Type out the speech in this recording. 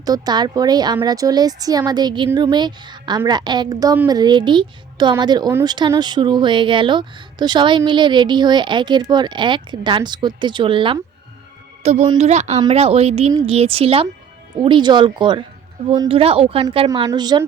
তো তারপরেই আমরা চলে এসেছি আমাদের গ্রিন রুমে, আমরা একদম রেডি। তো আমাদের অনুষ্ঠানও শুরু হয়ে গেল। তো সবাই মিলে রেডি হয়ে একের পর এক ডান্স করতে চললাম। তো বন্ধুরা, আমরা ওই দিন গিয়েছিলাম উড়ি জলকর। বন্ধুরা, ওখানকার মানুষজন।